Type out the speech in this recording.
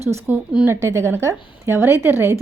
చూసుకున్నట్టయితే కనుక ఎవరైతే రైతు